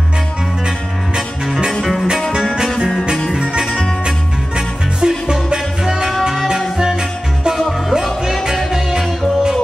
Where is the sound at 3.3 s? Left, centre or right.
Centre.